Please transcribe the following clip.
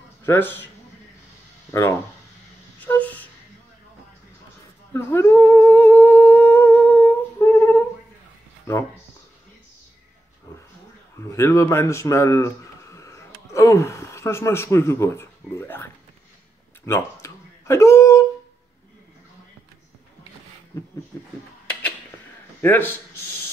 Ses. Eller. Ses. Eller hej du. Nå. Helvede, mand, det smager. Det smager sgu ikke godt. Nå. Hej du. Yes.